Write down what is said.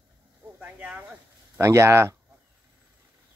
Tàn già.